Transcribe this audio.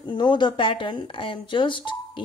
Know the pattern, I am just